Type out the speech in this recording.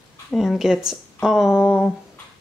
And gets all